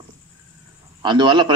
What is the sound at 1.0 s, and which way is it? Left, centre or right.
Speech, centre.